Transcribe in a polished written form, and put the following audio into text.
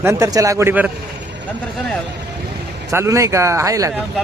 नंतरच्या लागवडी परत? नंतरच नाही आलं. चालू नाही का? आहे लागवड?